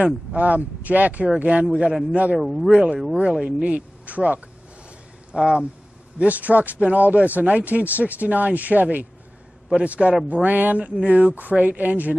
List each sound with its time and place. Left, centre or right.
0.0 s speech: right
2.3 s speech: centre
2.7 s speech: centre
3.6 s speech: right
5.3 s speech: centre
6.1 s speech: right
10.0 s speech: centre
10.3 s speech: right